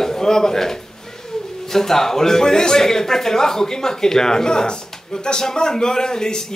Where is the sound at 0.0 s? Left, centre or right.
Centre.